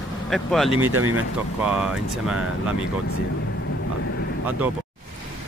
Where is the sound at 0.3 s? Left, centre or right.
Centre.